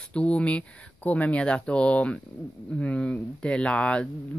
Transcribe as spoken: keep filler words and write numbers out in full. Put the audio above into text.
Costumi, come mi ha dato mh, della